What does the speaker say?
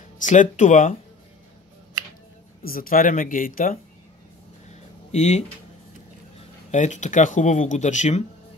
След това затваряме гейта и ето така хубаво го държим.